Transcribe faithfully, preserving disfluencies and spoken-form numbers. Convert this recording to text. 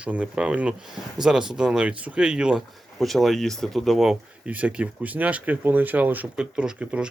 Що неправильно. Зараз вона навіть сухе їла, почала їсти, то давав і всякі вкусняшки поначалу, щоб хоч трошки-трошки.